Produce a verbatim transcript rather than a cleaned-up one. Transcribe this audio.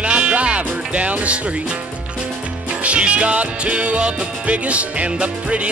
I drive her down the street. She's got two of the biggest and the prettiest.